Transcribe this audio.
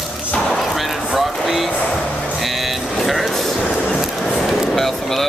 Shredded broccoli and carrots. Pile some of